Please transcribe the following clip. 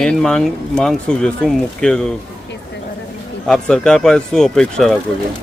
Main માંગ શું છે? શું મુખ્ય આપ સરકાર પાસે શું અપેક્ષા રાખો છો?